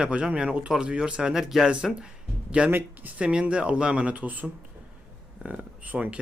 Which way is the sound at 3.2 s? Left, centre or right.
Right.